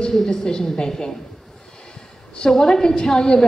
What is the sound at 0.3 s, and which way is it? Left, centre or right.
Speech, left.